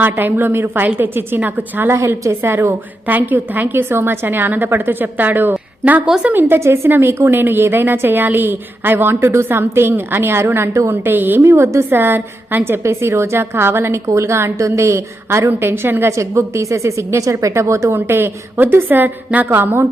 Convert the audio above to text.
ఆ టైంలో మీరు ఫైల్ తెచ్చిచ్చి నాకు చాలా హెల్ప్ చేశారు. Thank you, thank you so much అని ఆనందపడుతూ చెప్తాడు. నా కోసం ఇంత చేసిన మీకు నేను ఏదైనా చేయాలి, I want to do something అని అరుణ్ అంటూ ఉంటే, ఏమీ వద్దు సార్ అని చెప్పేసి రోజా కావాలని కూల్గా అంటుంది. అరుణ్ టెన్షన్గా చెక్ బుక్ తీసేసి సిగ్నేచర్ పెట్టబోతూ ఉంటే, వద్దు సార్, నాకు అమౌంట్.